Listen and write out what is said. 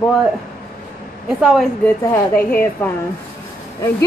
But it's always good to have their headphones. And